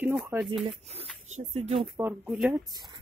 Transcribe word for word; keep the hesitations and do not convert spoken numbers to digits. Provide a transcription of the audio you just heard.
Кино ходили. Сейчас идем в парк гулять.